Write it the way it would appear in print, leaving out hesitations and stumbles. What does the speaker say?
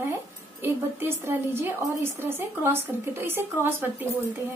है। एक बत्ती इस तरह लीजिए और इस तरह से क्रॉस करके, तो इसे क्रॉस बत्ती बोलते हैं।